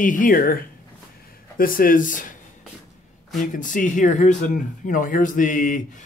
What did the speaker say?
Here, this is, you can see here, here's the, you know, here's the